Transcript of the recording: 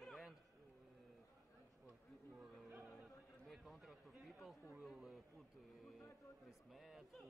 Rent or to make contract of people who will put this mat, who